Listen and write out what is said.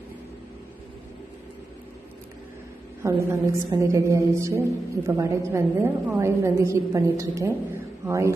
அவ்வளோதான், மிக்ஸ் பண்ணி ரெடி ஆயிடுச்சு. இப்போ வடைக்கு வந்து ஆயில் வந்து ஹீட் பண்ணிகிட்ருக்கேன். ஆயில்.